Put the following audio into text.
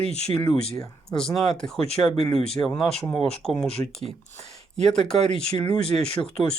Річ ілюзія. Знаєте, хоча б ілюзія в нашому важкому житті. Є така річ ілюзія, що хтось